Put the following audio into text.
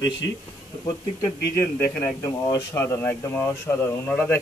বেশি। তো প্রত্যেকটা ডিজাইন দেখেন একদম অসাধারণ, একদম অসাধারণ। ওনারা।